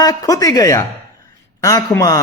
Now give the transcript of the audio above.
ખૂતી ગયા. આંખમાં.